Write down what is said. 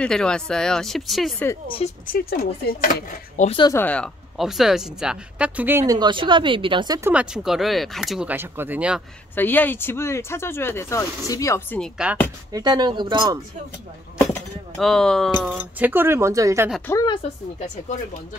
데려왔어요. 17.5cm 없어서요. 없어요 진짜. 딱 두 개 있는 거 슈가베이비랑 세트 맞춘 거를 가지고 가셨거든요. 그래서 이 아이 집을 찾아줘야 돼서 집이 없으니까 일단은 그럼 제 거를 먼저 일단 다 털어놨었으니까 제 거를 먼저.